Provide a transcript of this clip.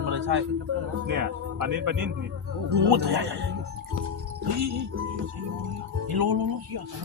เลยใช่ เนี่ยปลานินปลานินนี่ โอ้โหใหญ่ใหญ่ เฮ้ย โลโลโล